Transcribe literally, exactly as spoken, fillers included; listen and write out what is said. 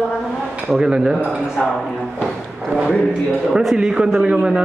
Okay lang dyan? Pero silicone talaga man.